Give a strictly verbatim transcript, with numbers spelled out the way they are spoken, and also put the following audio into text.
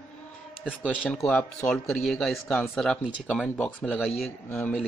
इस क्वेश्चन को आप सॉल्व करिएगा, इसका आंसर आप नीचे कमेंट बॉक्स में लगाइए में।